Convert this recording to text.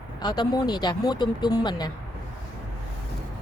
เอาแต่หมู่นี่จ้ะ หมู่จุ่มๆ มันเนี่ย